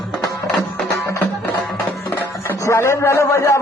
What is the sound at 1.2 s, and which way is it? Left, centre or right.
Music, centre.